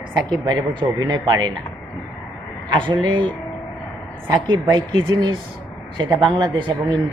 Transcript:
সাকিব ভাইরে বলছে অভিনয় পারে না। আসলে সাকিব ভাই কী জিনিস সেটা বাংলাদেশ এবং ইন্ডিয়া।